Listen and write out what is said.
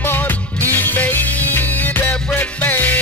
On, he made everything.